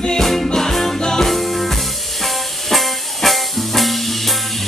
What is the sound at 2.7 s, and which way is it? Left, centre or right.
Music, centre.